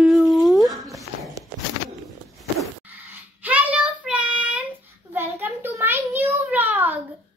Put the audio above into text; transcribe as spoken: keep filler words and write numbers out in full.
Hello friends, welcome to my new vlog.